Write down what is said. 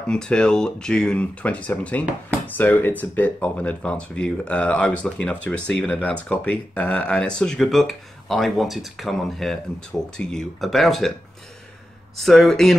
Until June 2017, so it's a bit of an advanced review. I was lucky enough to receive an advanced copy, and it's such a good book, I wanted to come on here and talk to you about it. So Ian